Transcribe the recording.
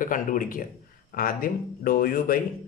കണ്ടുപിടിക്കുക. ആദ്യം ഡോ U by.